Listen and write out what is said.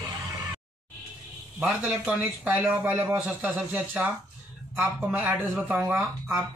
Bharat electronics, पहले आओ पहले बहुत सस्ता सबसे अच्छा। आपको मैं एड्रेस बताऊंगा, आप।